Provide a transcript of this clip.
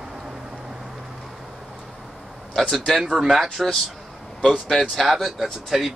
That's a Denver mattress. Both beds have it. That's a teddy